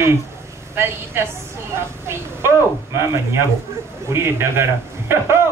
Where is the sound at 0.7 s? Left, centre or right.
Right.